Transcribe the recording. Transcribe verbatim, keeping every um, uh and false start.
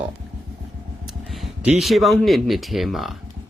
ဒီရှေ့ပေါင်းနှစ်နှစ်ထဲမှာ